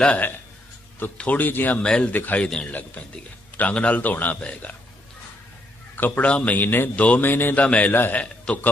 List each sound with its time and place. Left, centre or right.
1.2 s speech: left
1.8 s speech: centre
2.5 s speech: centre
6.0 s a man's voice: left
7.5 s speech: centre